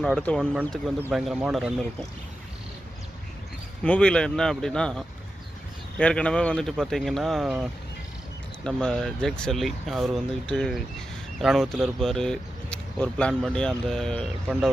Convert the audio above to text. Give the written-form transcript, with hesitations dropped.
அடுத்த 1 மந்த்துக்கு வந்து பயங்கரமான ரன் இருக்கும். மூவியில் என்ன அப்படின்னா, ஏற்கனவே வந்துட்டு பார்த்திங்கன்னா நம்ம ஜேக் சல்லி அவர் வந்துக்கிட்டு இராணுவத்தில் இருப்பார். ஒரு பிளான் பண்ணி அந்த பண்டை.